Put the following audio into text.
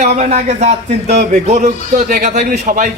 হবে না, আগে জাত চিনতে হবে। গরু তো দেখা থাকলে সবাই।